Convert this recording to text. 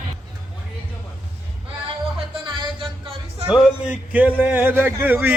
આ વખત આયોજન કર્યું છે. હોલી ખેલે રઘુવીર.